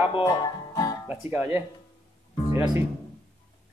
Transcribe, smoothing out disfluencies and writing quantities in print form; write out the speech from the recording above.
La chica de ayer. Era así.